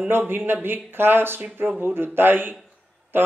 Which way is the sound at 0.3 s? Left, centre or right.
Right.